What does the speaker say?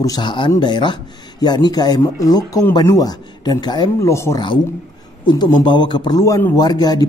Perusahaan daerah, yakni KM Lokong Banua dan KM Lohorau, untuk membawa keperluan warga di